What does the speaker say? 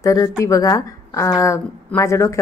तर ती बघा माझ्या डोक्यावर.